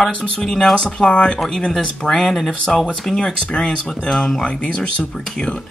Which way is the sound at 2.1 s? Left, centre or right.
Centre.